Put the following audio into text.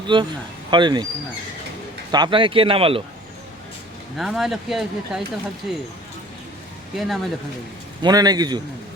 তো না। হয়নি। না। তো আপনাকে কে নামালো? নামাইলো কে তাই তো ভাবছি, কে নামাইলো ওখান থেকে? মনে নেই কিছু?